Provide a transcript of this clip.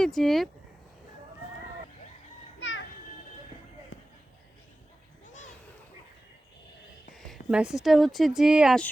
যে মেসেজটা হচ্ছে যে।